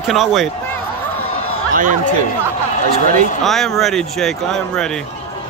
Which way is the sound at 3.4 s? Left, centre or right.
Centre.